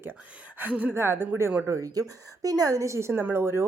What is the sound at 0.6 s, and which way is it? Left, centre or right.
Speech, right.